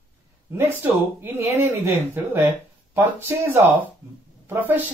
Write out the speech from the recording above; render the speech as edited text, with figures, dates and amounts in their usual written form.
Next ಇನ್ ಏನೇನಿದೆ ಅಂತ ಹೇಳಿದ್ರೆ, purchase of professional.